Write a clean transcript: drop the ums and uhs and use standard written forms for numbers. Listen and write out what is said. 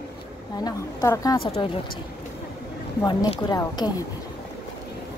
होइन, तर कहाँ छ टोइलेट चाहिँ भन्ने कुरा हो क्या यहाँनिर।